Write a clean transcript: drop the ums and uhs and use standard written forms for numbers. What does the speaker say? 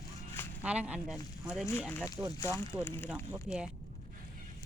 หาลางอันกันหัวแต่มีอันละต้นสองต้นพี่น้องบ่แพ้